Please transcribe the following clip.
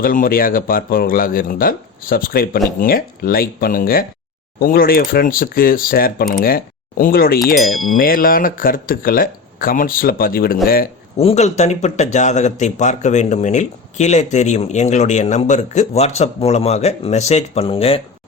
முதல் முறையாக பார்ப்பவர்களாக இருந்தால் சப்ஸ்கிரைப் பண்ணிக்கோங்க, லைக் பண்ணுங்கள், உங்களுடைய ஃப்ரெண்ட்ஸுக்கு ஷேர் பண்ணுங்கள், உங்களுடைய மேலான கருத்துக்களை கமெண்ட்ஸில் பதிவிடுங்க. உங்கள் தனிப்பட்ட ஜாதகத்தை பார்க்க வேண்டும் எனில் கீழே தெரியும் எங்களுடைய நம்பருக்கு வாட்ஸ்அப் மூலமாக மெசேஜ் பண்ணுங்கள்.